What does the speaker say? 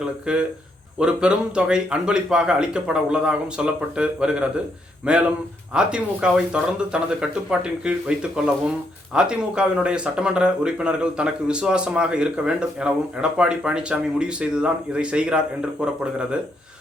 ஒரு பெரும் தொகை அன்பளிப்பாக அளிக்கப்பட உள்ளதாகவும் சொல்லப்பட்டு வருகிறது. மேலும் அதிமுகவை தொடர்ந்து தனது கட்டுப்பாட்டின் கீழ் வைத்துக் கொள்ளவும் அதிமுகவினுடைய சட்டமன்ற உறுப்பினர்கள் தனக்கு விசுவாசமாக இருக்க வேண்டும் எனவும் எடப்பாடி பழனிசாமி முடிவு செய்துதான் இதை செய்கிறார் என்று கூறப்படுகிறது.